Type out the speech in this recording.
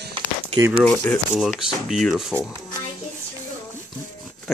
Gabriel, it looks beautiful. I get to roll.